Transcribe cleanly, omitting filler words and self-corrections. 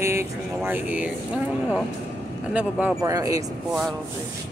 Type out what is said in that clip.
Eggs and the white eggs. I don't know. I never bought brown eggs before, I don't think.